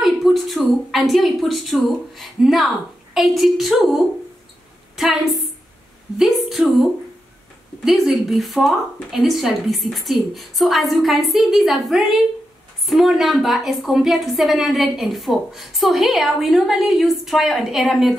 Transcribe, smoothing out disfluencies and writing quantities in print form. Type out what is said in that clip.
We put 2, and here we put 2. Now 82 times this 2, this will be 4, and this shall be 16. So as you can see, these are very small number as compared to 704. So here we normally use trial and error method.